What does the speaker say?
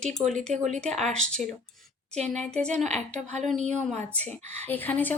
গলিতে গলিতে আসছিল। চেন্নাইতে যেন একটা ভালো নিয়ম আছে। এখানে।